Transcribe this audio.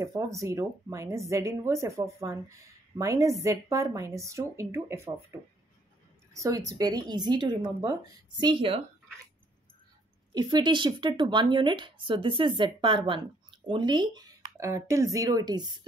F of 0 minus z inverse f of 1 minus z power minus 2 into f of 2. So it's very easy to remember. See here, if it is shifted to 1 unit, so this is z power 1. Only till 0 it is.